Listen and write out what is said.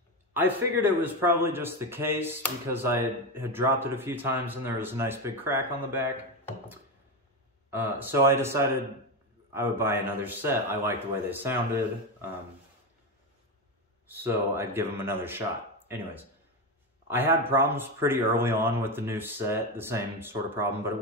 I figured it was probably just the case because I had dropped it a few times and there was a nice big crack on the back. So I decided I would buy another set. I liked the way they sounded, so I'd give them another shot. Anyways, I had problems pretty early on with the new set, the same sort of problem, but it